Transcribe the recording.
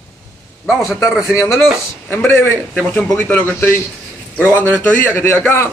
Vamos a estar reseñándolos en breve. Te mostré un poquito lo que estoy probando en estos días que estoy acá.